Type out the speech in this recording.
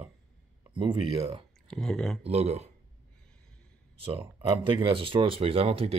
movie logo. So I'm thinking that's a storage space. I don't think they